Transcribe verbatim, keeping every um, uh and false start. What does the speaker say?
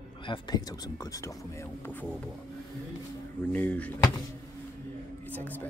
I have picked up some good stuff from here before, but usually it's expensive.